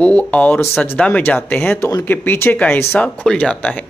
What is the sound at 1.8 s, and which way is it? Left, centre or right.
Speech, left.